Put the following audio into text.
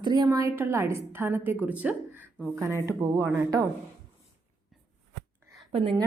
ശാസ്ത്രീയമായിട്ടുള്ള അടിസ്ഥാനത്തെക്കുറിച്ച് നോക്കാനായിട്ട് പോവുകയാണ് കേട്ടോ. അപ്പം നിങ്ങൾ